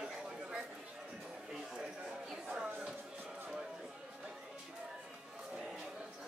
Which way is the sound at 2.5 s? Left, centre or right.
Centre.